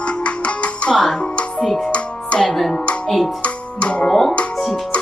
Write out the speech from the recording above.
5, 6, 7, 8, 5, 6.